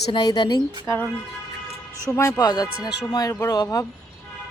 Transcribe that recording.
না ইদানিং, কারণ সময় পাওয়া যাচ্ছে না, সময়ের বড় অভাব।